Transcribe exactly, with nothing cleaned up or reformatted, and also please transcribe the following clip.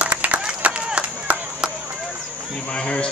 Nehemiah Harris.